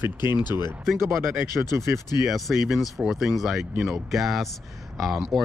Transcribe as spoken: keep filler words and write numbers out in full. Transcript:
It came to it. Think about that extra two fifty as savings for things like, you know, gas, um, oil.